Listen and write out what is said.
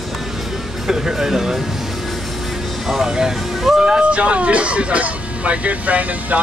Right on. Oh man. So that's John Dukes, who's my good friend and